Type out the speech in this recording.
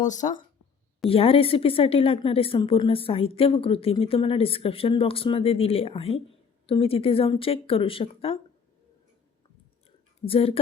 समोसा. या रेसिपीसाठी लागणारे संपूर्ण साहित्य व कृती मी तुम्हाला डिस्क्रिप्शन बॉक्समध्ये दिले आहे, तुम्ही तिथे जाऊन चेक करू शकता. जर का